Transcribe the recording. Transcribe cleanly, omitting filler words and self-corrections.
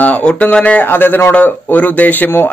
ഒട്ടും തന്നെ അദ്ദേഹത്തിനോട് ഒരു ദേഷ്യമോ.